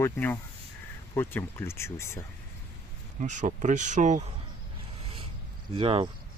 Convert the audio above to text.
Потім включуся. Ну що, прийшов, взяв.